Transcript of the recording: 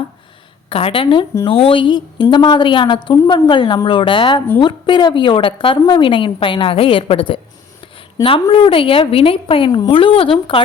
கடன், நோய் இந்த மாதிரியான துன்பங்கள் நம்மளோட முற்பிறவியோட கர்ம வினையின் பயனாக ஏற்படுது. நம்மளுடைய வினை பயன் முழுவதும்.